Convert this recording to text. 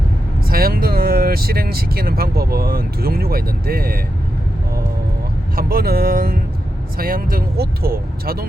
상향등을 실행시키는 방법은 두 종류가 있는데, 한 번은 상향등 오토 자동.